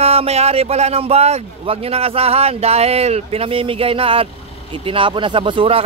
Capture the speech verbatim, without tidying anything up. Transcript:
May-ari pala ng bag, huwag nyo nang asahan dahil pinamimigay na at itinapon na sa basura.